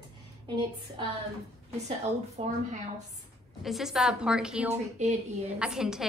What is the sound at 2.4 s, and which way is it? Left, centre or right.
Speech, centre.